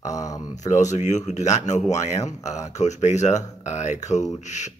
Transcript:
For those of you who do not know who I am, Coach Beza, I coach